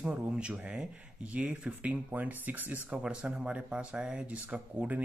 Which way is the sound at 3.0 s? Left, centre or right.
Right.